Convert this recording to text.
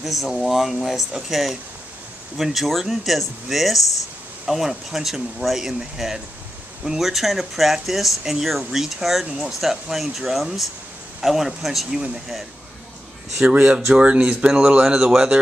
This is a long list. Okay, when Jordan does this, I want to punch him right in the head. When we're trying to practice and you're a retard and won't stop playing drums, I want to punch you in the head. Here we have Jordan. He's been a little under the weather.